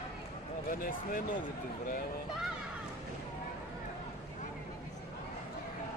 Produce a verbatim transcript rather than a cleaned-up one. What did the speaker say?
Абе, не сме много добре, ама.